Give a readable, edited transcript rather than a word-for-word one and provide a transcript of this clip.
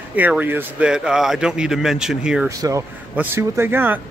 areas that I don't need to mention here. So let's see what they got.